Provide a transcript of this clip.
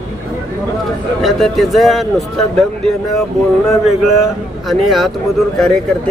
आता त्याचं नुसतं दम देणं, बोलणं वेगळं आणि आतमधून कार्यकर्ते.